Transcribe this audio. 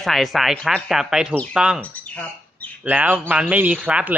ใส่สายคลัตช์กลับไปถูกต้อง ครับ แล้วมันไม่มีคลัตช์เลย